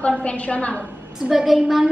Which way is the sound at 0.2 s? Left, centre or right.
Left.